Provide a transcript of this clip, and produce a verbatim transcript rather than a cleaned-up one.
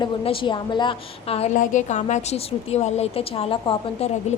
ఉన్న శ్యామల అలాగే కామాక్షి, శృతి వాళ్ళైతే చాలా కోపంతో రగిలి.